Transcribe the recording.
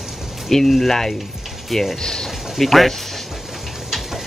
In live. Yes. Because